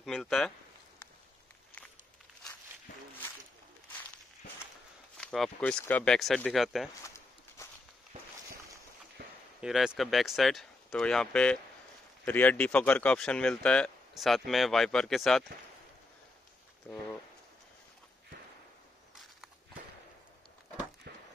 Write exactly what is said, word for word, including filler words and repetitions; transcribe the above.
मिलता है। तो आपको इसका बैक साइड दिखाते हैं। ये रहा इसका बैक साइड। तो यहाँ पे रियर डिफॉगर का ऑप्शन मिलता है साथ में वाइपर के साथ। तो।